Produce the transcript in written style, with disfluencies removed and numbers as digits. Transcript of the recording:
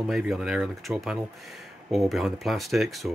maybe on an area on the control panel, or behind the plastics, or